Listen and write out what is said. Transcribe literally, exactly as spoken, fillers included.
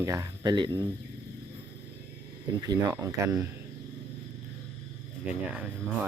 กะไปเล่น เป็นพี่น้องกัน กันเนี่ยมาฮอด.